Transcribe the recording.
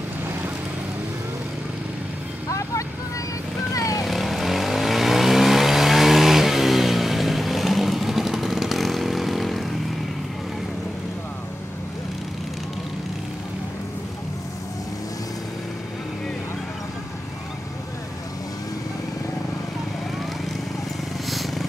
A pojď plnej, jeď plnej!